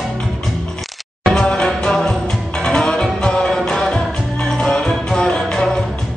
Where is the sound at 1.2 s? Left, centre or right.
Centre.